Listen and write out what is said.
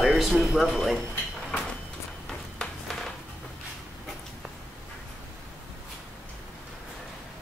Very smooth leveling.